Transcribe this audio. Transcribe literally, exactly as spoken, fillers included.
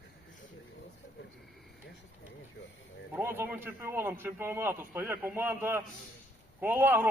Бронзовим чемпіоном чемпіонату стає команда Колагро.